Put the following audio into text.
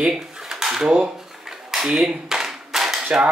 1 2 3 4।